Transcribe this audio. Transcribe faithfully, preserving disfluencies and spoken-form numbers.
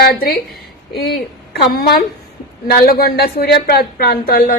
భద్రాద్రి, ఈ ఖమ్మం, నల్లగొండ, సూర్యాపేట ప్రాంతాల్లో.